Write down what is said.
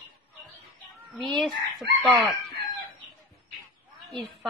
Which sport is